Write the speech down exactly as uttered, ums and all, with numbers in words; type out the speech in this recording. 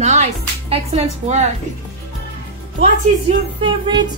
Nice, excellent work. What is your favorite?